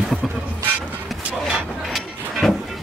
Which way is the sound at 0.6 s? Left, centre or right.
Right.